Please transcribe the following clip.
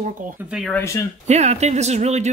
Snorkel configuration. Yeah, I think this is really